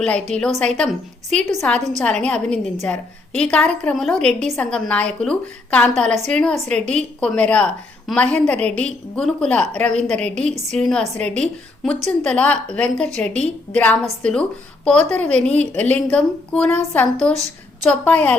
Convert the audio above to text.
ఐటీలో సైతం సీటు సాధించాలని అభినందించారు. ఈ కార్యక్రమంలో రెడ్డి సంఘం నాయకులు కాంతాల శ్రీనివాసరెడ్డి, కొమ్మెర మహేందర్ రెడ్డి, గునుకుల రవీందర్ రెడ్డి, శ్రీనివాసరెడ్డి, ముచ్చింతల వెంకట్రెడ్డి, గ్రామస్తులు పోతరవేని లింగం, కూనా సంతోష్, చొప్పాయాల.